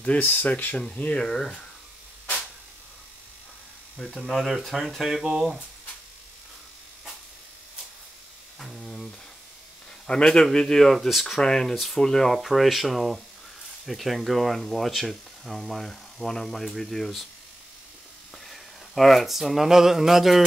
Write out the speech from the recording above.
This section here with another turntable, and I made a video of this crane. It's fully operational. You can go and watch it on one of my videos. All right, so another